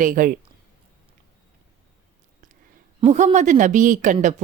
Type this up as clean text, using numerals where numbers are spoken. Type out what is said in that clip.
முகமது நபியை கண்ட.